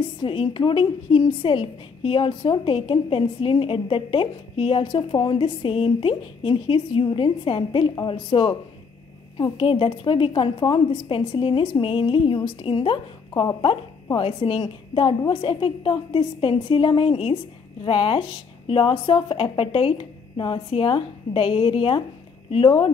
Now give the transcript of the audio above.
Including himself, he also taken penicillin at that time. He also found the same thing in his urine sample also. Okay, that's why we confirm this penicillin is mainly used in the copper poisoning. The adverse effect of this penicillamine is rash, loss of appetite, nausea, diarrhea, low